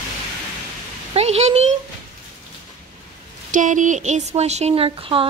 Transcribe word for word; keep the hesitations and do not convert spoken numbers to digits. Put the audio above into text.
Right, honey? Daddy is washing our car.